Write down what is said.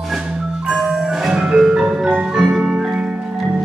(no speech)